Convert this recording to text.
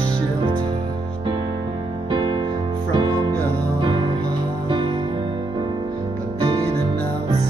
Sheltered from your heart, but being an outsider.